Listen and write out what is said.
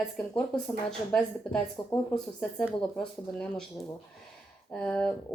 Корпусом, адже без депутатського корпусу все це було просто би неможливо.